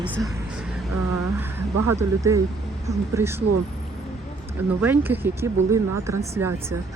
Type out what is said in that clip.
Багато людей прийшло новеньких, які були на трансляціях.